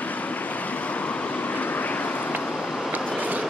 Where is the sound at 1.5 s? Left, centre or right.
Left.